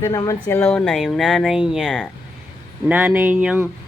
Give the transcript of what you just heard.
Ito naman si Lona, yung nanay niya. Nanay niyang.